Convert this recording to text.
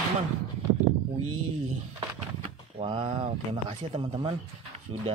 Teman. Wih. Wow, terima kasih ya teman-teman sudah.